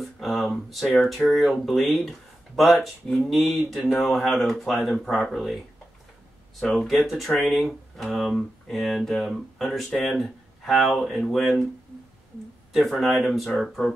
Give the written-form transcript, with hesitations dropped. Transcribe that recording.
Say arterial bleed, but you need to know how to apply them properly. So get the training and understand how and when different items are appropriate.